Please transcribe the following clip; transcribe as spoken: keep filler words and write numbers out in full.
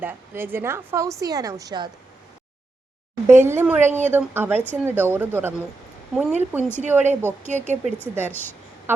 രചന Fousiya Naushad. Bell മുഴങ്ങിയതും അവൾ ചെന്ന് door തുറന്നു. മുന്നിൽ പുഞ്ചിരിയോടെ ബൊക്കെയൊക്കെ പിടിച്ച് ദർശ്.